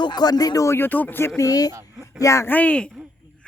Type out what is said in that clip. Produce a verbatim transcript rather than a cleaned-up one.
ทุกคนที่ดู YouTube คลิปนี้ อยากให้